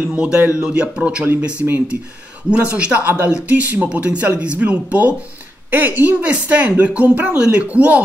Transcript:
Modello di approccio agli investimenti. Una società ad altissimo potenziale di sviluppo e investendo e comprando delle quote.